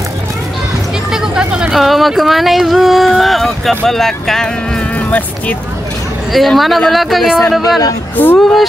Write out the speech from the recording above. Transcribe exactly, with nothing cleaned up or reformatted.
Oh, mau kemana, Ibu? Mau ke belakang masjid. Yang mana belakang, yang mana depan? Uh,